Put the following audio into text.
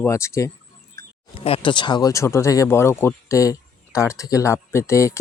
আজকে। একটা ছাগল ছোট থেকে বড় করতে, তার থেকে লাভ পেতে।